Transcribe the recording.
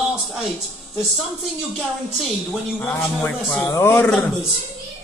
Last eight. There's something you're guaranteed when you watch her wrestle. Ecuador. Big numbers.